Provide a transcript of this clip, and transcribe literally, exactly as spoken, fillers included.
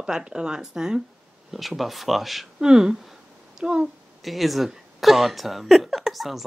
Bad alliance name. Not sure about flush. Hmm. Well, It is a card term, but it sounds